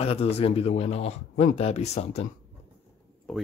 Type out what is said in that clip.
I thought this was going to be the win all. Wouldn't that be something? But we